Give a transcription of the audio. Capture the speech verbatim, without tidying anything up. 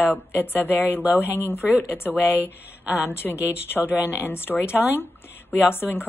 It's a very low-hanging fruit. It's a way um, to engage children in storytelling. We also encourage